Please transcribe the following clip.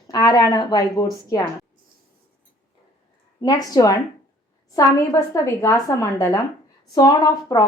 ആരാണ്? വൈഗോട്സ്കി ആണ്. Next one, സമീപസ്ഥ വികാസ മണ്ഡലം, സോൺ ഓഫ്